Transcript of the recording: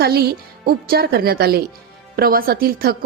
खाली उपचार करण्यात आले. प्रवासातील थकवा.